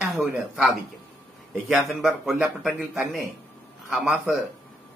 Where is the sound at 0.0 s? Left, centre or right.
Centre.